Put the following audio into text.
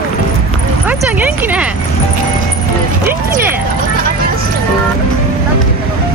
ワンちゃん元気ね。元気ね。